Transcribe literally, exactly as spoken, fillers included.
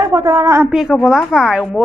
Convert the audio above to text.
Bota lá na pica, eu vou lavar. Eu